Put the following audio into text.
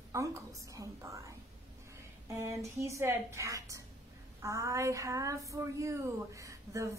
Uncles came by, and he said, "Cat, I have for you the